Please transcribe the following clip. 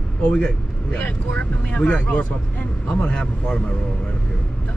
Oh, we got Gorp and we have our rolls. Gorp up. And I'm gonna have a part of my roll right up here.